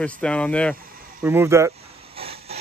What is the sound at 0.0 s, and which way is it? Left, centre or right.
Speech, centre.